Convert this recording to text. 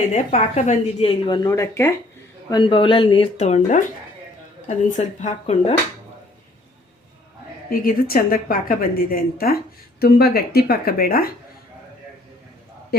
ಇದೆ. ಪಾಕ ಬಂದಿದೆಯಾ ಇಲ್ವೋ ನೋಡೋಕ್ಕೆ ಒಂದು ಬೌಲಲ್ಲಿ ನೀರು ತೊಗೊಂಡು ಅದನ್ನು ಸ್ವಲ್ಪ ಹಾಕ್ಕೊಂಡು, ಈಗ ಇದು ಚೆಂದಾಗಿ ಪಾಕ ಬಂದಿದೆ ಅಂತ. ತುಂಬ ಗಟ್ಟಿ ಪಾಕ ಬೇಡ.